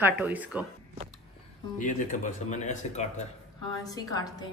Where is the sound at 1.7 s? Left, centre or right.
Left.